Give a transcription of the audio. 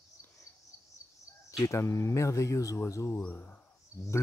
Qui est un merveilleux oiseau bleu.